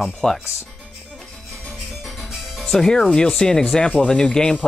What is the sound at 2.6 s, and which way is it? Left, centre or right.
Speech, centre.